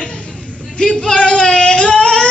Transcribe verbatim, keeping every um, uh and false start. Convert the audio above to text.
People are like, ah!